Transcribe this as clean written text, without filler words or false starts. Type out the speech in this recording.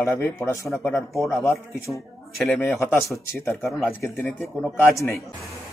দাঁড়াবে। পড়াশোনা করার পর আবার কিছু ছেলে মেয়ে হতাশ হচ্ছে, তার কারণ আজকের দিনেতে কোনো কাজ নেই।